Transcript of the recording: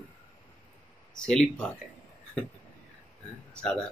செழிப்பாக. சாதாரண.